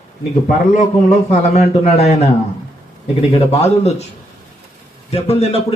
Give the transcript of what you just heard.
నీకు పరలోకంలో ఫలమే అంటున్నాడు ఆయన. ఇక్కడ బాధ ఉండొచ్చు, దెబ్బలు తిన్నప్పుడు.